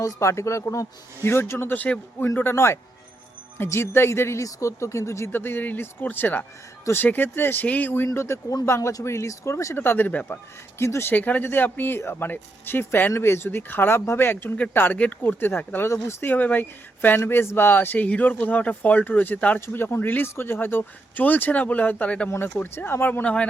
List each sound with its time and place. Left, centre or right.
0.0 s speech: left
5.3 s speech: left
8.0 s speech: left
9.7 s speech: left
10.8 s speech: left
11.1 s speech: left
16.3 s speech: left
22.3 s speech: left
23.2 s a man's voice: centre